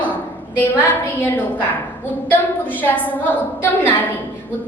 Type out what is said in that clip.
देवाप्रिय लोका, उत्तम पुरुषासह उत्तम नारी.